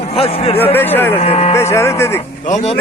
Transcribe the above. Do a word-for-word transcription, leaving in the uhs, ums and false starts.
Kaç Ya beş aylık dedik. Beş aylık dedik. Tamam.